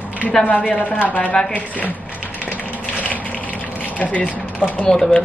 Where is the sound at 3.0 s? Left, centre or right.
Left.